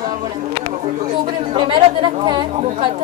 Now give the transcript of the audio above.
Tú primero tienes que buscarte.